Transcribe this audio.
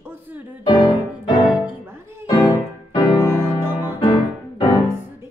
をする誰に何言われようとも自分のすべ。